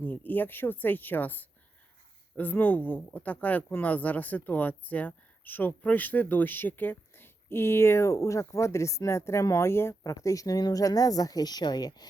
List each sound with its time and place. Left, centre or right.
0.0 s speech: left